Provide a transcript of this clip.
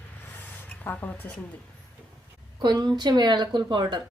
పాకం వచ్చేసింది. కొంచెం యాలకుల పౌడర్.